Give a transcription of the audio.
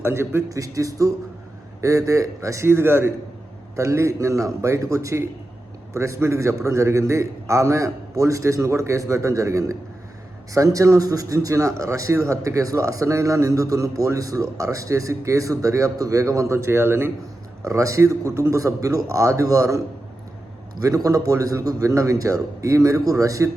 అని చెప్పి ట్విస్ట్ ఇస్తూ ఏదైతే రషీద్ గారి తల్లి నిన్న బయటకు వచ్చి ప్రెస్ మీట్కి చెప్పడం జరిగింది. ఆమె పోలీస్ స్టేషన్లో కూడా కేసు పెట్టడం జరిగింది. సంచలనం సృష్టించిన రషీద్ హత్య కేసులో అసలైన నిందితులను పోలీసులు అరెస్ట్ చేసి కేసు దర్యాప్తు వేగవంతం చేయాలని రషీద్ కుటుంబ సభ్యులు ఆదివారం వినుకొండ పోలీసులకు విన్నవించారు. ఈ మేరకు రషీద్.